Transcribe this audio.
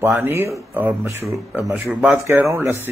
पानी और मशरूबात कह रहा हूँ, लस्सी।